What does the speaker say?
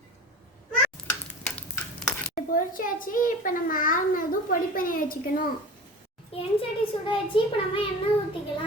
பொரிச்சாச்சு. இப்போ நம்ம ஆறுனதும் பொடி பண்ணி வச்சுக்கணும். எண்ணெய் சட்டி சுட வச்சு இப்போ நம்ம எண்ணெய் ஊற்றிக்கலாம்.